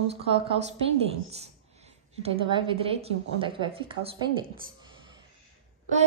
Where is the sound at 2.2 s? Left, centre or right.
Centre.